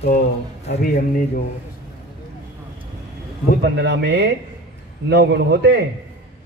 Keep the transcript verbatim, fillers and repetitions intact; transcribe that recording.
तो अभी हमने जो भूत वंदना में नौ गुण होते हैं।